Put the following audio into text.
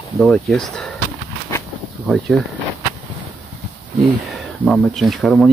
Dołek jest. Słuchajcie. I mamy część harmonijki.